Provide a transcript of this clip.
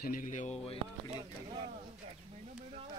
લેવો હોય.